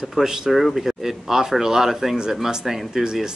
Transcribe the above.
To push through because it offered a lot of things that Mustang enthusiasts